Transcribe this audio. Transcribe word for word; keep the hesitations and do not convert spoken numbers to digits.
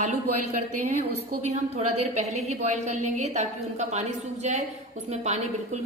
आलू बॉईल करते हैं उसको भी हम थोड़ा देर पहले ही बॉईल कर लेंगे ताकि उनका पानी सूख जाए, उसमें पानी बिल्कुल।